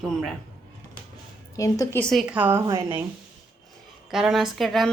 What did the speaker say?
কুমড়া, কিন্তু কিছুই খাওয়া হয় নাই, কারণ আজকের রান্না।